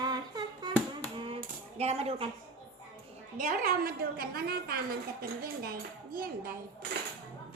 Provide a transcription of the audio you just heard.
เดี๋ยวเรามาดูกัน เดี๋ยวเรามาดูกันว่าหน้าตามันจะเป็นเยี่ยงใด เยี่ยงใด